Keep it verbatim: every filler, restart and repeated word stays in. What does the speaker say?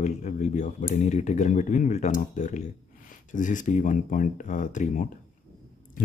Will, will be off, but any retrigger in between will turn off the relay. So this is P one point three mode.